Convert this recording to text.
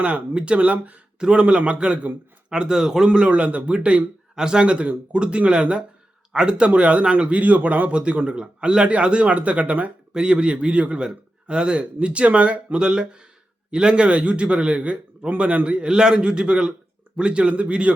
ஆனால் மிச்சமெல்லாம் திருவண்ணாமலை மக்களுக்கும் அடுத்தது கொழும்புல உள்ள அந்த வீட்டையும் அரசாங்கத்துக்கும் கொடுத்தீங்களா இருந்தால் அடுத்த முறையாவது நாங்கள் வீடியோ போடாமல் பொத்தி கொண்டிருக்கலாம். அல்லாட்டி அதுவும் அடுத்த கட்டமே பெரிய பெரிய வீடியோக்கள் வரும். அதாவது நிச்சயமாக முதல்ல இலங்கை யூடியூபர்களுக்கு ரொம்ப நன்றி. எல்லாரும் யூடியூபர்கள் விழிச்செழுந்து வீடியோ.